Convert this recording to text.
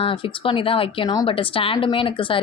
Fix பண்ணி தான் வைக்கணும். பட் ஸ்டாண்டுமே எனக்கு சரி.